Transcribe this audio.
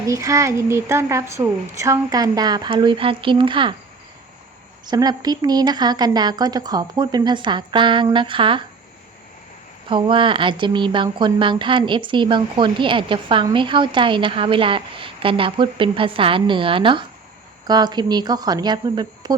ดีค่ะ ยินดีต้อนรับสู่ช่องกานดาพาลุยพากินค่ะ สำหรับคลิปนี้นะคะ กันดาก็จะขอพูดเป็นภาษากลางนะคะ เพราะว่าอาจจะมีบางคนบางท่าน FC บางคนที่อาจจะฟังไม่เข้าใจนะคะ เวลากันดาพูดเป็นภาษาเหนือเนาะ ก็คลิปนี้ก็ขออนุญาตพูด